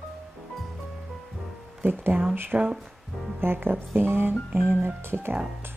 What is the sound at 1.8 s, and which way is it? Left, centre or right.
Speech, right.